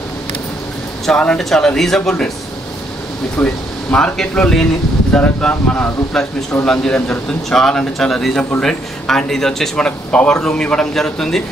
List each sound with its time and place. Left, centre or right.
1.0 s speech: centre
3.3 s speech: centre